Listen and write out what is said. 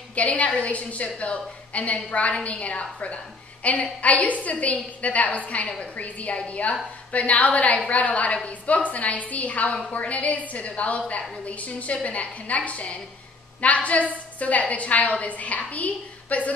Getting that relationship built and then broadening it out for them. And I used to think that that was kind of a crazy idea, but now that I've read a lot of these books and I see how important it is to develop that relationship and that connection, not just so that the child is happy, but so